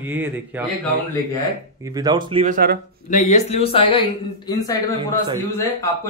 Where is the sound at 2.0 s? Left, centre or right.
Centre; by 2.8 s right.